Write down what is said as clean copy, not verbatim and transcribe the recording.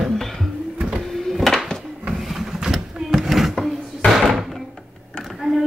Please, please, please, just stay here. I know.